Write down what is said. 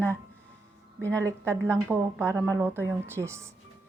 Na. Binaliktad lang po para maluto yung cheese.